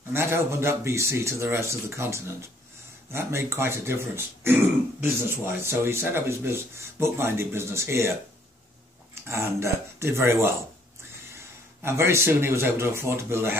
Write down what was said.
And that opened up BC to the rest of the continent. That made quite a difference business-wise. So he set up his bookbinding business here and did very well. And very soon he was able to afford to build a